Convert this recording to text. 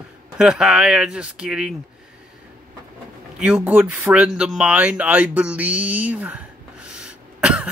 I'm just kidding. You good friend of mine, I believe.